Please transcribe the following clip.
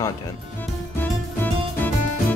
Content.